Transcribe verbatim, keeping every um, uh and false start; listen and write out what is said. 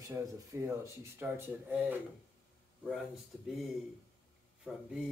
Shows a field. She starts at A, runs to B, from B.